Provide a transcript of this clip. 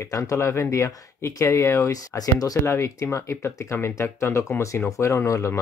Que tanto la defendía y que a día de hoy haciéndose la víctima y prácticamente actuando como si no fuera uno de los más.